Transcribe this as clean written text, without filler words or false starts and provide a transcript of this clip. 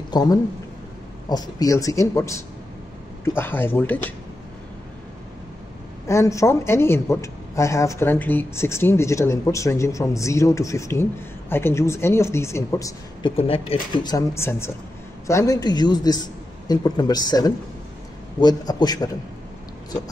Common of PLC inputs to a high voltage. And from any input, I have currently 16 digital inputs ranging from 0 to 15. I can use any of these inputs to connect it to some sensor. So I'm going to use this input number 7 with a push button. So